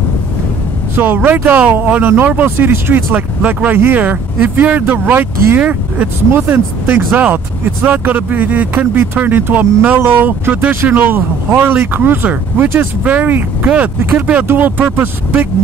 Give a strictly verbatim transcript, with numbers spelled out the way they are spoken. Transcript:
So right now on a normal city streets like, like right here, if you're in the right gear, it smoothens things out. It's not gonna be, it can be turned into a mellow traditional Harley cruiser, which is very good. It can be a dual purpose big